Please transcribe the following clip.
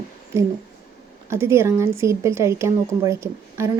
നിന്നു. അതിഥി ഇറങ്ങാൻ സീറ്റ് ബെൽറ്റ് അഴിക്കാൻ നോക്കുമ്പോഴേക്കും അരുൺ.